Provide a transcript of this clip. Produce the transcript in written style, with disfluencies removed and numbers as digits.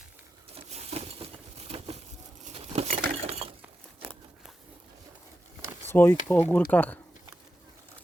Słoik po ogórkach.